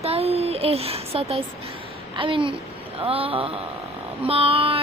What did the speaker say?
A 27, I mean March.